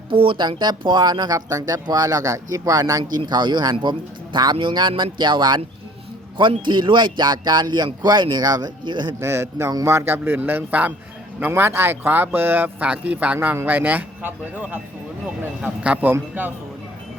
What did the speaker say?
ปูตั้งแต่พอเนาะครับตั้งแต่พอแล้วก็อีพ่อนางกินข้าวอยู่หันผมถามอยู่งานมันแก้วหวาน คนที่รวยจากการเลี้ยงควายนี่ครับน้องมอดกับลื่นเลิงฟาร์มน้องมอดไอ้ายขอเบอร์ฝากพี่ฝากน้องไว้นะ ครับเบอร์โทรครับ 061 ครับ ครับผม 090